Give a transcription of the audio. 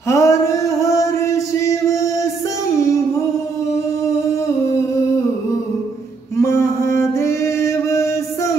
Har Har Shiv Shambhu Mahadev.